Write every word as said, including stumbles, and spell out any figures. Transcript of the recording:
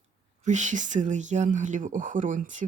Вищі сили, янголів, охоронців.